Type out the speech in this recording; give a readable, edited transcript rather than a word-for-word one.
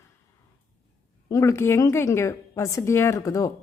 உங்களுக்கு எங்கே இங்கே வசதியாக இருக்குதோ.